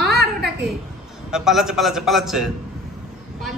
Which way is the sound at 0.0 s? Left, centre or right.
Right.